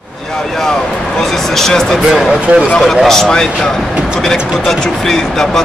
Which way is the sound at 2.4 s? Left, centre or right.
Right.